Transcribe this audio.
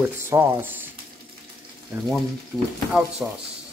With sauce and one without sauce.